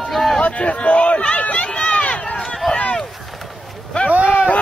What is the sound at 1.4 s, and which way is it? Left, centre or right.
Run, left.